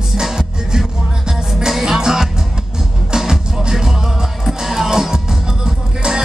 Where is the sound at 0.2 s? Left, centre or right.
Centre.